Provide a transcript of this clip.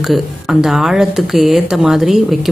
அந்த ஆழத்துக்கு ஏற்ற மாதிரி வைக்கும்.